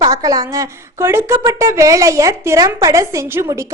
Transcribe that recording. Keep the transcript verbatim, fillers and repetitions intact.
பார்க்கலாங்க. கொடுக்கப்பட்ட வேலையை திறம்பட செஞ்சு முடிக்க.